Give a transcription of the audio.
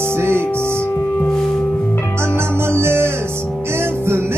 Sakes. Anomalous information.